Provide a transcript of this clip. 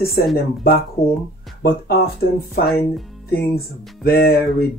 To send them back home, but often find things very